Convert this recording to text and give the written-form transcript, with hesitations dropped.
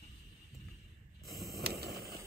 (no speech)